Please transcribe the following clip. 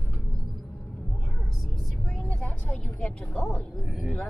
Yeah, see, Sabrina, that's how you get to go. You